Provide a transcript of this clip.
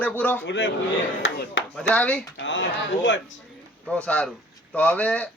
પૂરેપૂરો? મજા આવી? તો સારું. તો હવે.